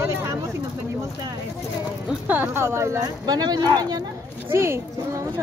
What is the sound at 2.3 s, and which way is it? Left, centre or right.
Speech, right.